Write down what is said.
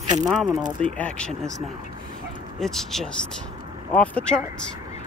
Phenomenal the action is now. It's just off the charts.